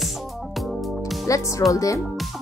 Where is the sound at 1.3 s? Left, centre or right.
Left.